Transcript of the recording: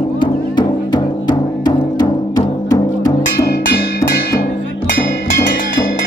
(no speech)